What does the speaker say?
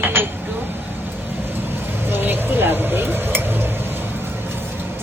একটু নুন একটু লাগবেই।